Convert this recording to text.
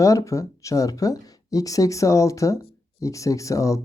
Çarpı x eksi 6 x eksi 6.